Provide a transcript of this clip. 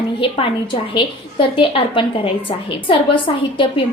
आणि हे पाणी जे आहे तर ते अर्पण करायचं आहे. सर्व साहित्य.